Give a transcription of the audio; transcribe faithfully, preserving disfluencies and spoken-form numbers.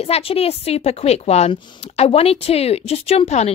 It's actually a super quick one. I wanted to just jump on and